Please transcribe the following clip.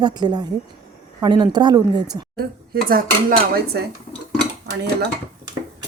घातलेलं आहे आणि नंतर हलवून घ्यायचं. हे झाकण लावायचं आहे आणि याला.